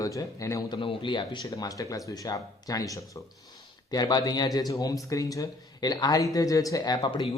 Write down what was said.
છે, એને હું તમને મોકલી આપીશ, એટલે માસ્ટર ક્લાસ વિશે આપ જાણી શકશો. ત્યારબાદ અહીંયા જે છે હોમ સ્ક્રીન છે. એટલે આ રીતે જે છે એપ આપણે યુઝ.